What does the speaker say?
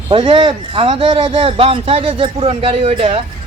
ওই যে আমাদের এই যে বাম সাইডে যে পুরন গাড়ি ওইটা।